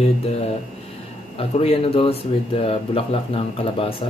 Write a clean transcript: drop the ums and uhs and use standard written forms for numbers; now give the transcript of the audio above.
Korean noodles with bulaklak ng kalabasa.